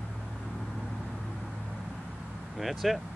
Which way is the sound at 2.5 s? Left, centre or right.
Centre.